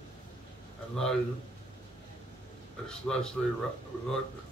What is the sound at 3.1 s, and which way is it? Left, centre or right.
Speech, centre.